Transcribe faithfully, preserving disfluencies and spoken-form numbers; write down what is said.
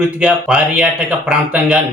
పర్యాటక ప్రాంతంగా.